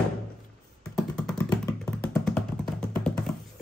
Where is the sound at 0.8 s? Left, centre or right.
Centre.